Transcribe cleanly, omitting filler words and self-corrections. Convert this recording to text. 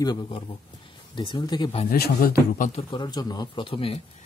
কিভাবে করব? ডেসিমেল থেকে বাইনারি সংখ্যাতে রূপান্তর করার জন্য প্রথমে